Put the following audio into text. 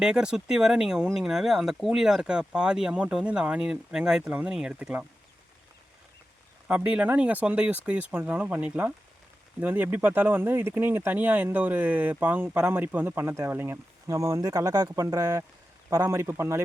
Acre சுற்றி வர நீங்கள் ஊனிங்கனாவே அந்த கூலியில் இருக்க பாதி அமௌண்ட்டை வந்து இந்த ஆனியன் வெங்காயத்தில் வந்து நீங்கள் எடுத்துக்கலாம். அப்படி இல்லைன்னா நீங்கள் சொந்த யூஸ்க்கு யூஸ் பண்ணுறனாலும் பண்ணிக்கலாம். இது வந்து எப்படி பார்த்தாலும் வந்து இதுக்கு நீங்கள் தனியாக எந்த ஒரு பராமரிப்பு வந்து பண்ண தேவையில்லைங்க. நம்ம வந்து கடலக்காக்கு பண்ணுற பராமரிப்பு பண்ணாலே.